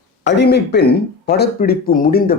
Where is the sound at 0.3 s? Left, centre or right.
Left.